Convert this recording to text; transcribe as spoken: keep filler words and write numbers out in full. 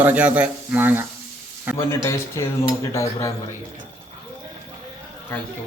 കുറയ്ക്കാത്ത മാങ്ങ. പിന്നെ ടേസ്റ്റ് ചെയ്ത് നോക്കിയിട്ട് അഭിപ്രായം പറയും. കഴിക്കും.